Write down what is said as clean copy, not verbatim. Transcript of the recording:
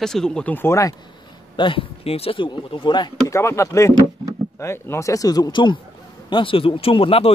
Sẽ sử dụng của thùng phối này. Đây thì sẽ sử dụng của thùng phối này thì các bác đặt lên. Đấy, nó sẽ sử dụng chung nhá, sử dụng chung một nắp thôi.